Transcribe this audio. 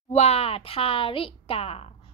วาทาริกา